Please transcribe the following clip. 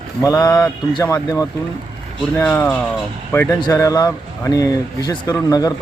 मला तुमच्या माध्यमातून पूर्ण पैठण शहराला आणि विशेष करून नगर.